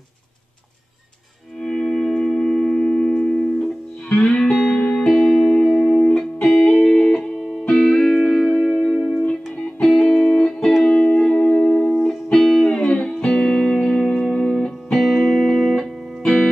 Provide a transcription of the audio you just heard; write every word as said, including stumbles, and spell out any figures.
(no speech)